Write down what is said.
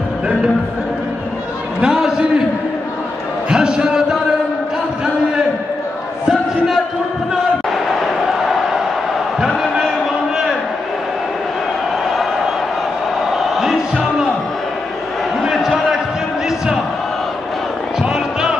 Niha jî hevşaredarên Qelqeliyê Sakîne Gurpınar. Gelê me yê Wanê înşallah hûn ê carek din dîsa 14.